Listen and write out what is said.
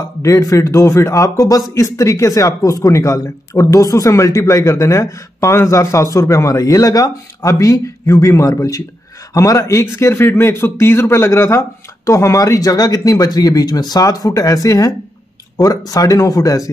1.5 feet, 2 feet, आपको बस इस तरीके से आपको उसको निकालना है और 200 से मल्टीप्लाई कर देना है। 5700 रुपये हमारा ये लगा। अभी UV marble sheet हमारा 1 स्क्वायर फीट में 130 रुपये लग रहा था, तो हमारी जगह कितनी बच रही है बीच में, 7 फुट ऐसे है और 9.5 फुट ऐसे।